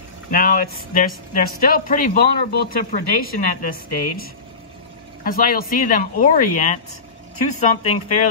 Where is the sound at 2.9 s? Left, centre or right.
Left.